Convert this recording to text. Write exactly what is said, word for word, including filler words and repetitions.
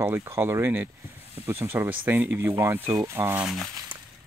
Solid color in it. Put some sort of a stain if you want to um,